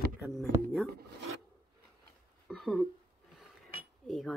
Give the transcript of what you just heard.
잠깐만요. 이거.